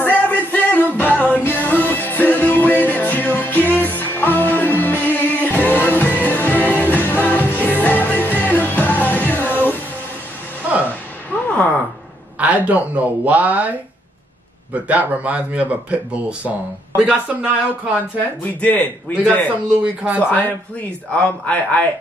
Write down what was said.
Everything about you, to the way that you kiss on me. It's everything about you. Huh. Huh. I don't know why, but that reminds me of a Pitbull song. We got some Niall content. We did. We got some Louis content. So I am pleased.